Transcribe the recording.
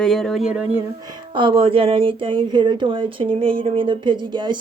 아버지 하나님, 땅의 교회를 통하여 주님의 이름이 높여지게 하시고.